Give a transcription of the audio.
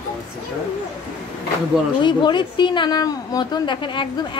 2 ভরি 3 আনার মতন। দেখেন একদম।